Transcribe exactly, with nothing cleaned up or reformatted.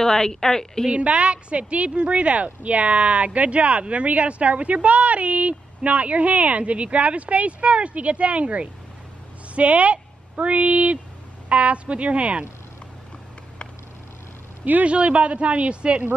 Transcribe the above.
Like, uh, he Lean back, sit deep and breathe out. Yeah, good job. Remember, you gotta start with your body, not your hands. If you grab his face first, he gets angry. Sit, breathe, ask with your hand. Usually by the time you sit and breathe,